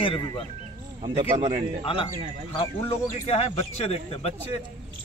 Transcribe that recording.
रविवार। हम तो परमानेंट है। आना। हाँ, उन लोगों के क्या है, बच्चे देखते हैं, बच्चे।